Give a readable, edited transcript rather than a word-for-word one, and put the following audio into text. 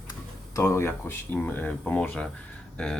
To jakoś im pomoże.